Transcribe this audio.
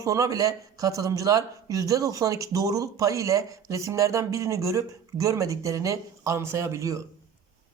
Sonra bile katılımcılar %92 doğruluk payı ile resimlerden birini görüp görmediklerini anımsayabiliyor.